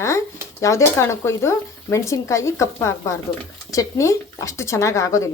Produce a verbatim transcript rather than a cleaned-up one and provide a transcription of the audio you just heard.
ಯಾವುದೇ ಕಾರಣಕ್ಕೂ ಇದು ಮೆಣಸಿನ್ಕಾಯಿ ಕಪ್ಪಾಗಬಾರ್ದು, ಚಟ್ನಿ ಅಷ್ಟು ಚೆನ್ನಾಗಿ ಆಗೋದಿಲ್ಲ.